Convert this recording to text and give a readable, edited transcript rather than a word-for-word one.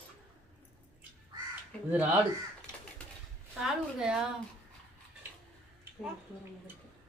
இது rod. Rod ஊறுகாயா?